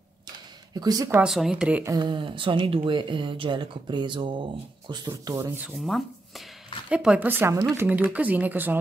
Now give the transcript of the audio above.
E questi qua sono i due gel che ho preso costruttore, insomma. E poi passiamo alle ultime due cosine che sono.